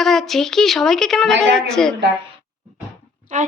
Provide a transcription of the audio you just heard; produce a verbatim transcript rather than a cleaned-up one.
দেখা যাচ্ছে কি সবাইকে কেন দেখা যাচ্ছে? ডাক।